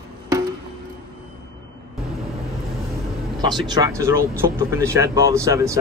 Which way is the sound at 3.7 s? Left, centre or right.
Centre.